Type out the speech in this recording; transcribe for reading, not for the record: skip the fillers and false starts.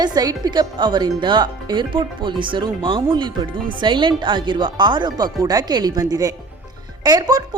Side pickup ಅವರಿಂದ airport ಪೊಲೀಸರು ಮಾಮೂಲಿ ಪಡೆದು ಸೈಲೆಂಟ್ ಆಗಿರುವ ಆರೋಪ ಕೂಡ ಕೇಳಿಬಂದಿದೆ. ಏರ್ಪೋರ್ಟ್.